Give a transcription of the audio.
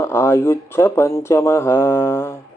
ఆయుచ్చ పంచమః.